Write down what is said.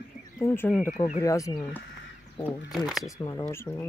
Да ничего, она такое грязное. О, дети с мороженым.